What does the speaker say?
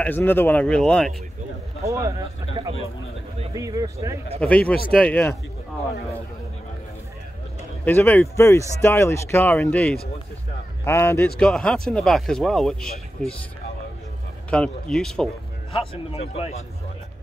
That is another one I really like. Oh, Aviva Estate? Aviva Estate, yeah. Oh, no. It's a very, very stylish car indeed. And it's got a hat in the back as well, which is kind of useful. Hat's in the wrong place.